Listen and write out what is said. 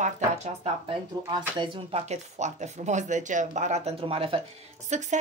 Partea aceasta pentru astăzi, un pachet foarte frumos, deci arată într-un mare fel. Success!